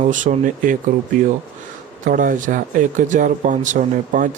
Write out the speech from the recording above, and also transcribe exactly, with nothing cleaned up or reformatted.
નવસો ને એક રૂપિયો, તળાજા એક હજાર પાંચસો ને પાંચ.